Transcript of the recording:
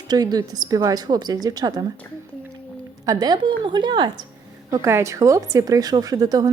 Що йдуть та співають хлопці з дівчатами. А де будемо гулять? Гукають хлопці, прийшовши до того.